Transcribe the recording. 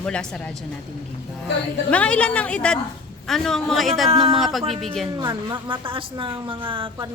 Mula sa radyo natin, Guimba. Mga ilan ng edad? Ano ang mga edad ng mga pagbibigyan mo? Mataas na mga kwan.